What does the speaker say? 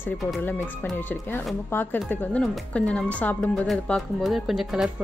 பவுடரில் mix பண்ணி வச்சுருக்கேன். ரொம்ப பார்க்குறதுக்கு வந்து நம்ம கொஞ்சம் நம்ம சாப்பிடும்போது அது பார்க்கும்போது கொஞ்சம் கலர்ஃபுல்லாக.